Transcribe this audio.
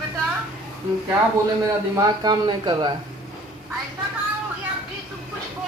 बेटा? क्या बोले, मेरा दिमाग काम नहीं कर रहा है। ऐसा कहाँ हो गया कि तुम कुछ?